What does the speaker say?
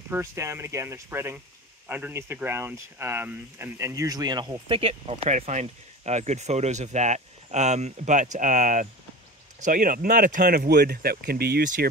Per stem, and again, they're spreading underneath the ground, and usually in a whole thicket. I'll try to find good photos of that. So, you know, not a ton of wood that can be used here.